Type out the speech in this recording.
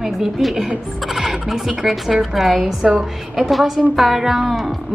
May BTS. May secret surprise. So, ito kasing parang